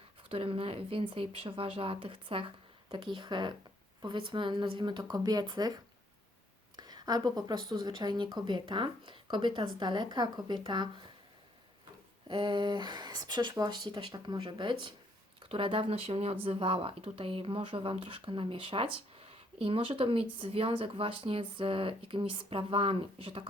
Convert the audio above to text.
w którym więcej przeważa tych cech takich, powiedzmy, nazwijmy to kobiecych, albo po prostu zwyczajnie kobieta. Kobieta z daleka, kobieta z przeszłości też tak może być, która dawno się nie odzywała i tutaj może Wam troszkę namieszać. I może to mieć związek właśnie z jakimiś sprawami, że ta